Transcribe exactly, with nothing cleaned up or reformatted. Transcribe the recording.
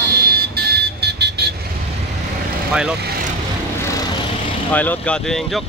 Pilot. Pilot gadoengjok.